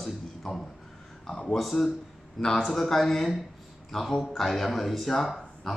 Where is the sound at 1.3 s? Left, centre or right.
Centre.